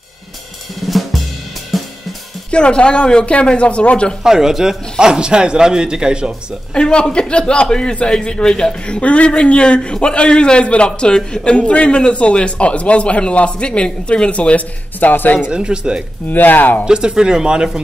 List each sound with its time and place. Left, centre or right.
1.7 s cymbal: centre
2.5 s a man's voice: left
4.2 s speech: centre
6.7 s a man's voice: left
11.5 s speech: left
15.4 s speech: right
16.3 s speech: left
16.8 s speech: centre